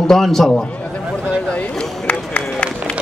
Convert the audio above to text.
Kansalla.